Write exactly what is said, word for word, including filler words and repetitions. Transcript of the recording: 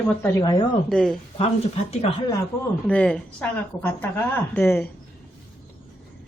보따리가요. 네. 광주 밭디가 하려고 네. 싸갖고 갔다가 네.